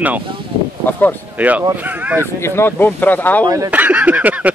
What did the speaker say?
Now. Of course. Yeah. If not, boom, trot out.